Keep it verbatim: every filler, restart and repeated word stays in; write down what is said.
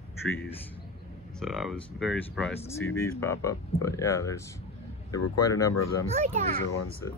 trees. So I was very surprised to see these pop up. But yeah, there's there were quite a number of them. And these are the ones that